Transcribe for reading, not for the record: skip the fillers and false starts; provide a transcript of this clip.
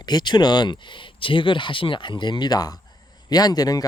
배추는 제거를 하시면 안 됩니다. 왜 안 되는가?